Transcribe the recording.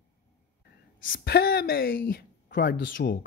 "Spare me!" cried the stork.